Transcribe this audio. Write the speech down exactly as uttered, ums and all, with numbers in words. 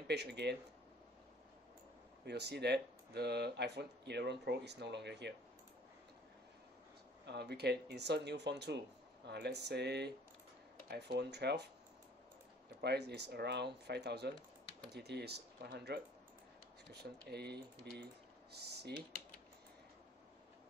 Page again, we will see that the iPhone eleven Pro is no longer here. Uh, we can insert new phone too. Uh, let's say iPhone twelve. The price is around five thousand, quantity is one hundred, description A, B, C.